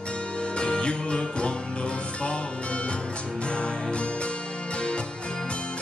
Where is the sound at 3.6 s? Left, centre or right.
Left.